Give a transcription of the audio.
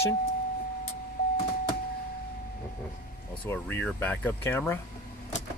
Also a rear backup camera.